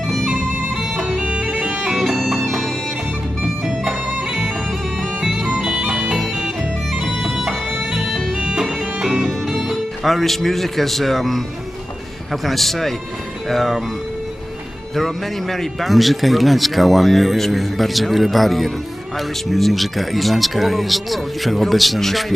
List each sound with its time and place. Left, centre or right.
0.0 s music: centre
0.7 s music: centre
1.2 s bagpipes: right
1.8 s music: centre
2.3 s music: centre
5.2 s bagpipes: centre
5.6 s bagpipes: centre
7.0 s bagpipes: centre
9.5 s music: centre
10.0 s a man's voice: centre
15.0 s a man's voice: centre